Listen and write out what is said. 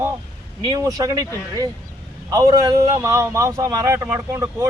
ನೀವು ಸಗಣಿ ತಿನ್ರಿ, ಅವರೆಲ್ಲ ಮಾಂಸ ಮಾರಾಟ ಮಾಡಿಕೊಂಡು.